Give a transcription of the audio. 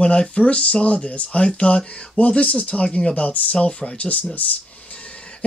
When I first saw this, I thought, well, this is talking about self-righteousness.